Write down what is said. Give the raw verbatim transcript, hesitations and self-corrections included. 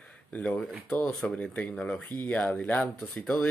Lo- todo sobre tecnología, adelantos y todo.